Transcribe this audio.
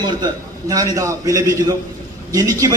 ഓർത്ത് ഞാനിതാ വിലപിക്കുന്നു. എനിക്ക്.